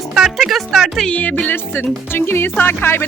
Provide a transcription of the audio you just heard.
Gösterte gösterte yiyebilirsin. Çünkü Nisa kaybetti.